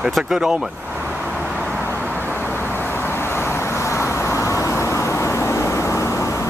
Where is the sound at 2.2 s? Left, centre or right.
Left.